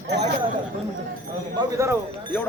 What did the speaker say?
भाऊ, जरा हो, एवढं.